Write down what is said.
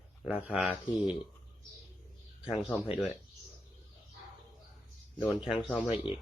ราคาที่ ช่างซ่อมให้ด้วย โดนช่างซ่อมให้อีก